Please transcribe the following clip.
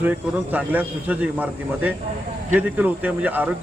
सोय करून चांगल्या सुसज्ज इमारतीमध्ये हे देखील होते. म्हणजे आरोग्य.